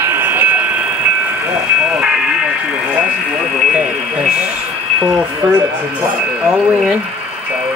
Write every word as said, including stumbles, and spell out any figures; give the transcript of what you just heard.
Okay, push, pull further all the way in.